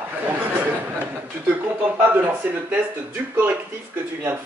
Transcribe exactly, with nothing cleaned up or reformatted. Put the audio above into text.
Tu te contentes pas de lancer le test du correctif que tu viens de